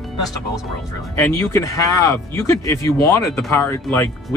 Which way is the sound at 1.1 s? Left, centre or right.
Centre.